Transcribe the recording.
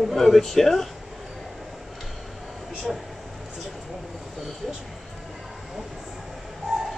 Over here.